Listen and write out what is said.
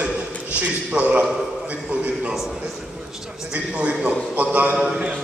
6 програм відповідно подань.